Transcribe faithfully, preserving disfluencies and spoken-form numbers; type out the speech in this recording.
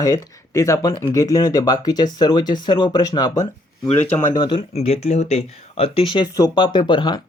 आहेत तेच आपण घेतले नव्हते. बाकीचे सर्वचे सर्व प्रश्न आपण व्हिडिओच्या माध्यमातून घेतले होते. अतिशय सोपा पेपर हा.